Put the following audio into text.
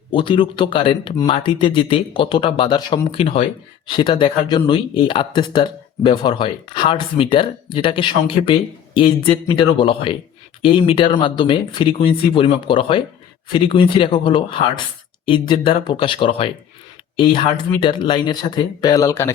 অতিরিক্ত কারেন্ট মাটিতে যেতে কতটা বাধার সম্মুখীন হয় সেটা দেখার জন্যই এই আর্থ টেস্টার ব্যবহার হয়। হার্টজ মিটার, যেটাকে সংক্ষেপে এইচজেড মিটারও বলা হয়, এই মিটারের মাধ্যমে ফ্রিকোয়েন্সি পরিমাপ করা হয়। ফ্রিকোয়েন্সির একক হলো হার্টজ, এইচজেড দ্বারা প্রকাশ করা হয়। এই হার্টজ মিটার লাইনের সাথে প্যারালাল কানেকশন।